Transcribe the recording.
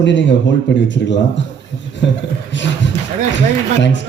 நீங்கள் ஹோல்ட் பண்ணி வச்சிருக்கலாம். Thanks.